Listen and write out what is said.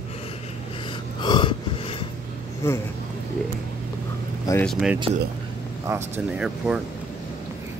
I just made it to the Austin airport.